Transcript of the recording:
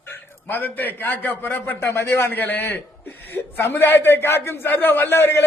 மதத்தை காக்க புறப்பட்ட மதிவான்களே, சமுதாயத்தை காக்கும் சர்வ வல்லவர்களே.